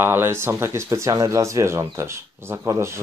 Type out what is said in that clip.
Ale są takie specjalne dla zwierząt też. Zakładasz,